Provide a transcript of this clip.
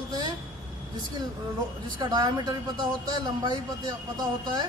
हैं, जिसका डायमीटर भी पता होता है, लंबाई पता होता है।